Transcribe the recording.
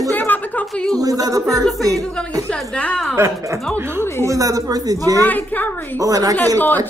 They're about to come for you. Who is the other person? Page is gonna get shut down. Don't do this. Who is the other person? Mariah Carey. Oh, and I can't.